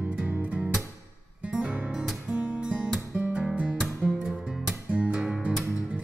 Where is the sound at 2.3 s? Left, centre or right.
Right.